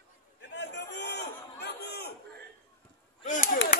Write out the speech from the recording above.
Défense debout, debout.